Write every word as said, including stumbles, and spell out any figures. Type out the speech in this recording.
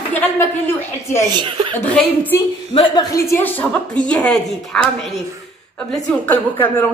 غير الماكلة اللي وحلتيها لي دغيمتي، ما, ما خليتيهاش تهبط هي هذيك، حرام عليك. بلاتي ونقلبوا كاميرا.